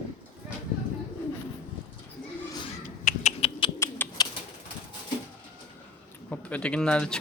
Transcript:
Hop, ötekinler de.